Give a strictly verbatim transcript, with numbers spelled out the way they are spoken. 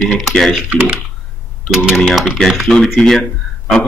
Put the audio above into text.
हैं cash flow. तो मैंने यहाँ पे कैश फ्लो लिख लिया। अब।